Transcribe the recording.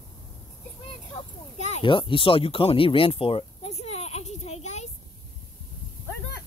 Just ran a teleport. Guys. Yeah, he saw you coming. He ran for it. Listen, I actually tell you guys. We're going.